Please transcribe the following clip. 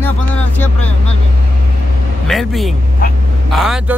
A poner siempre Melvin. Melvin. Ah, entonces.